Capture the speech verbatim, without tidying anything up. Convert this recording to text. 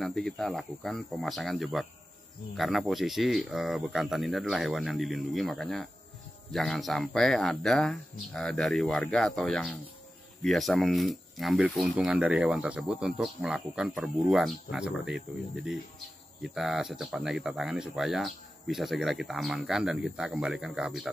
Nanti kita lakukan pemasangan jebak. Hmm. Karena posisi e, bekantan ini adalah hewan yang dilindungi, makanya jangan sampai ada e, dari warga atau yang biasa mengambil keuntungan dari hewan tersebut untuk melakukan perburuan. Nah, seperti itu ya. Jadi kita secepatnya kita tangani supaya bisa segera kita amankan dan kita kembalikan ke habitat.